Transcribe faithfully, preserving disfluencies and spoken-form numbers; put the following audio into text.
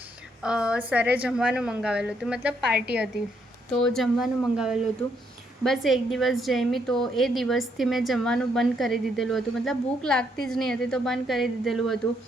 સરે જમવાનું મંગાવેલું હતું, મતલબ પાર્ટી હતી તો જમવાનું મંગાવેલું હતું. બસ એક દિવસ જમી તો એ દિવસથી મેં જમવાનું બંધ કરી દીધેલું હતું, મતલબ ભૂખ લાગતી જ નહીં હતી તો બંધ કરી દીધેલું હતું.